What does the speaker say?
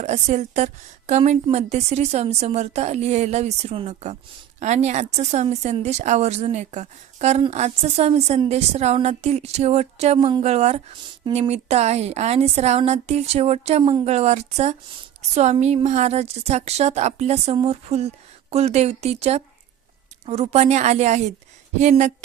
असेल तर कमेंटमध्ये श्री स्वामी समर्थ लिहायला विसरू नका आणि आजचा स्वामी संदेश आवर्जून ऐका, कारण आजचा स्वामी संदेश श्रावणातील शेवटच्या मंगळवार निमित्त आहे आणि श्रावणातील शेवटच्या मंगळवारचा स्वामी महाराज साक्षात आपल्या समोर कुलदेवतेच्या रूपाने आले आहेत हे नक्की.